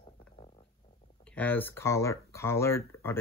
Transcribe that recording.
Kaz Collard on